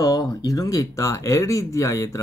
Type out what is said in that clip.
이런 게 있다. LED야, 얘들아.